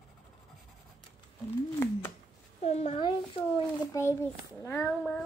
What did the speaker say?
Mama is drawing the babies now, Mom.